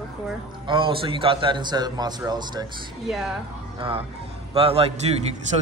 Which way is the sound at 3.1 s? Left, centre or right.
Centre.